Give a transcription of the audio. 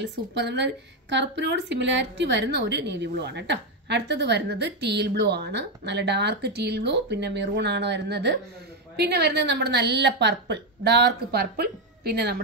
Super, നമ്മുടെ കറുപ്പിനോട് similarity വരുന്ന ഒരു നേവി ബ്ലൂ ആണ് കേട്ടോ. അടുത്തത് വരുന്നത് ടീൽ ബ്ലൂ ആണ്. നല്ല dark teal blue. പിന്നെ മെറൂൺ ആണ് വരുന്നത്. പിന്നെ വരുന്നത് നമ്മുടെ നല്ല purple, dark purple. പിന്നെ നമ്മുടെ